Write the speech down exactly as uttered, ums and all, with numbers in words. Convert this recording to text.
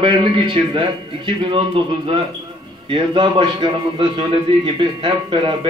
Beraberlik içinde iki bin on dokuzda Yelda Başkanımın da söylediği gibi hep beraber.